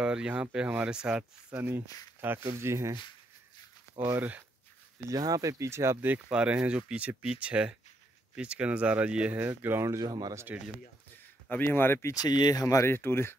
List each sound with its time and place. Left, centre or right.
0.0 s speech: centre; by 3.0 s right
4.0 s speech: right
5.0 s speech: right
6.0 s speech: right
9.4 s speech: right
9.8 s speech: right
10.5 s speech: right
11.4 s speech: left
12.1 s speech: left
12.9 s speech: left